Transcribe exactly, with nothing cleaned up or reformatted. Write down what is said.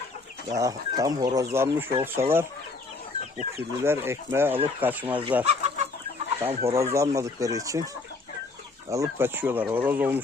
Daha tam horozlanmış olsalar bu küllüler ekmeği alıp kaçmazlar. Tam horozlanmadıkları için alıp kaçıyorlar. Horoz olmuş.